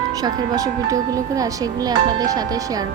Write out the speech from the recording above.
শখের বসে ভিডিওগুলো করে আর সেগুলো আপনাদের সাথে শেয়ার।